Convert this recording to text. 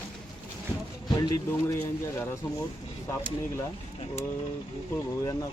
पंडित डोंगरे यांच्या घरासमोर साप निघाला व गोकुळ भाऊ यांना.